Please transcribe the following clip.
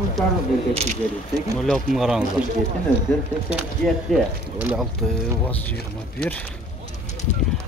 0558. 06-ны караңыздар. 7 04 87. 06 УАЗ 21.